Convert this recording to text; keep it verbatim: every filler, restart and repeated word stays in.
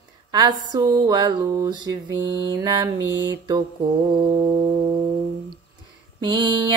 A sua luz divina me tocou. Minha